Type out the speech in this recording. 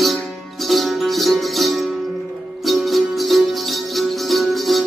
(no speech)